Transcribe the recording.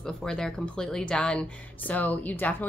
before they're completely done. So you definitely